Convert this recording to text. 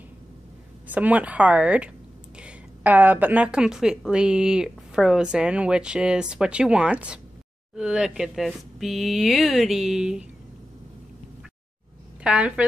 Somewhat hard, but not completely frozen, which is what you want. Look at this beauty. Time for